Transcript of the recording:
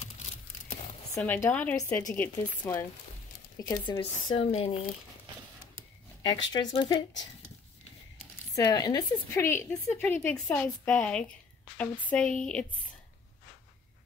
So my daughter said to get this one because there was so many extras with it. So, and this is a pretty big size bag. I would say it's